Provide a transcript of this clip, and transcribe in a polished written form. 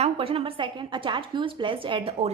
Now question number second, a charge Q is placed at the origin.